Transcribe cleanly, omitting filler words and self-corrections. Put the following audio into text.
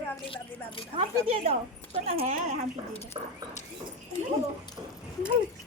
হাম্পি দিয়ে দাও শোনা, হ্যাঁ হাম্পি দিয়ে দাও।